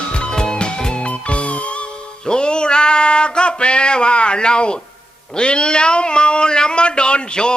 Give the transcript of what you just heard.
สุราก็แปลว่าเหล้า กินแล้วเมาแล้วมาเดินโช